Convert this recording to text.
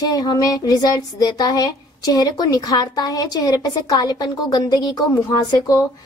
हमें रिजल्ट्स देता है, चेहरे को निखारता है, चेहरे पे से कालेपन को, गंदगी को, मुहासे को।